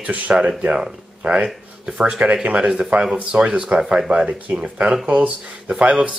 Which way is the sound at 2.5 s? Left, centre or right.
Right.